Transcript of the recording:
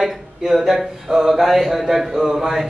That guy, that my.